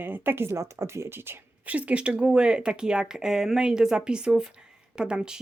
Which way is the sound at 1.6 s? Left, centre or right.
Right.